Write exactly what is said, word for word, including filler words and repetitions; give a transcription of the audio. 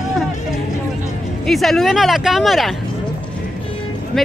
Y saluden a la cámara.